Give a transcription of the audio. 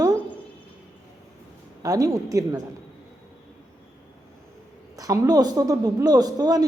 आणि उत्तीर्ण झालो. थांबलो असतो तो डुबलो असतो आणि.